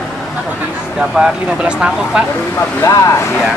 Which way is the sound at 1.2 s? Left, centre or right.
Centre.